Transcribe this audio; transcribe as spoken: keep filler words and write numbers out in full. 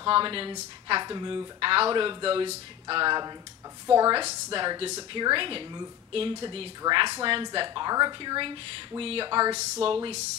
Hominins have to move out of those um, forests that are disappearing and move into these grasslands that are appearing. We are slowly